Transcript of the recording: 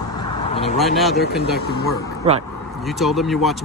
And right now they're conducting work. Right. You told them you're watching.